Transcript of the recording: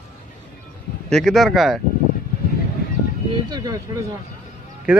ये किधर का है? ये इधर का है, 7.5। किधर?